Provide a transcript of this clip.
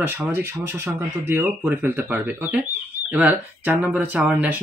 সামাজিক সমস্যা সংক্রান্ত দিয়েও পড়ে ফেলতে পারবে। ওকে, এবার 4 নম্বর হচ্ছে আওয়ার ন্যাশনাল।